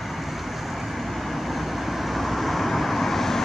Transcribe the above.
(no speech)